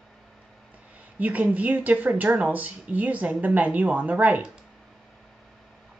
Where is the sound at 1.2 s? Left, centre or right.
Right.